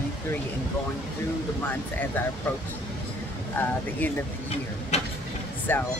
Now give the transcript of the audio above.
And going through the months as I approach the end of the year. So.